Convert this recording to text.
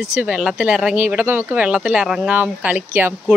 വെള്ളത്തിലിറങ്ങി. ഇവിടെ നമുക്ക് വെള്ളത്തിലിറങ്ങാം, കളിക്കാം.